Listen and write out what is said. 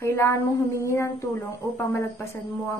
Kailangan mong humingi ng tulong upang malagpasan mo ang